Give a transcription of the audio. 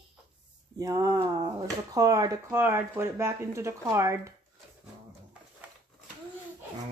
Yeah, where's the card? The card. Put it back into the card.